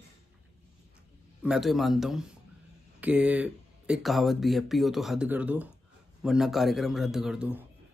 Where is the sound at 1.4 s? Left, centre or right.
Centre.